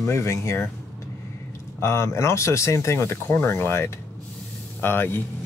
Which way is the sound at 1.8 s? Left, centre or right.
Left.